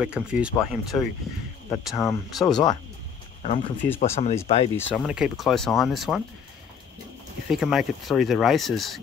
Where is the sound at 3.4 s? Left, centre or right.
Left.